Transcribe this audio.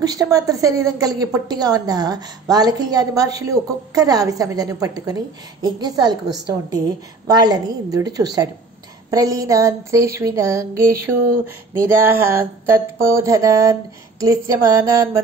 అంగుష్టమాత్ర శరీరం కలిగి పొట్టిగా ఉన్న వాలఖిల్యాది మహర్షులు ఒక్కొక్క రావి సమిధను పట్టుకుని యజ్ఞశాలకు వస్తూ ఉంటే వాళ్ళని ఇంద్రుడు చూశాడు. ప్రలీనాన్ శ్రేష్వినాంగేషు నిరాహ తత్పోధనాన్ క్లిశ్యమానాన్.